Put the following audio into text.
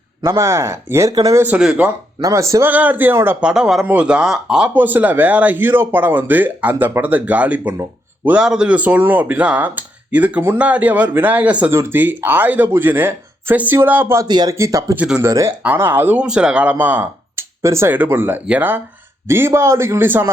நம்ம ஏற்கனவே சொல்லியிருக்கோம், நம்ம சிவகார்த்திகேயனோட படம் வரும்போது தான் ஆப்போசிட்டில் வேறு ஹீரோ படம் வந்து அந்த படத்தை காலி பண்ணும். உதாரணத்துக்கு சொல்லணும் அப்படின்னா, இதுக்கு முன்னாடி அவர் விநாயகர் சதுர்த்தி, ஆயுத பூஜைன்னு ஃபெஸ்டிவலாக பார்த்து இறக்கி தப்பிச்சிட்டு இருந்தார். ஆனால் அதுவும் சில காலமாக பெருசாக எடுபடல. ஏன்னா தீபாவளிக்கு ரிலீஸ் ஆன